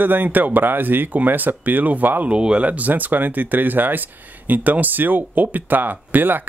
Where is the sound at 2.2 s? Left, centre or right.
Right.